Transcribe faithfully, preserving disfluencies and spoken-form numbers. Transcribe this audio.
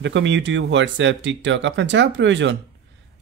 এরকম YouTube, WhatsApp, TikTok, আপনার যা প্রয়োজন।